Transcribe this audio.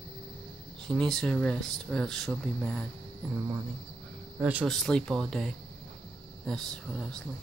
She needs to rest or else she'll be mad in the morning. Or else she'll sleep all day. That's what I was like.